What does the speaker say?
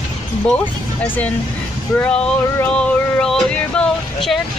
Both, as in row, row, row your boat gently.